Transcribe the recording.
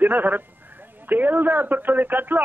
தினகரன். ஜெயலலிதா பெற்றதை காட்டிலும்.